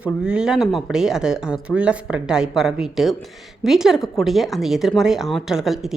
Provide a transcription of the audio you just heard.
ஃபுல்லாக நம்ம அப்படியே அது ஃபுல்லாக ஸ்ப்ரெட் ஆகி பரவிட்டு வீட்டில் இருக்கக்கூடிய அந்த எதிர்மறை ஆற்றல்கள் இது.